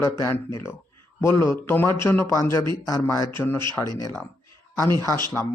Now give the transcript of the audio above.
Pant নিল। বলল, তোমার জন্য পাঞ্জাবি আর মায়ের জন্য শাড়ি নিলাম। আমি হাসলাম।